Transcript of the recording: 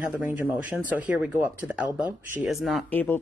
Have the range of motion. So here we go up to the elbow. She is not able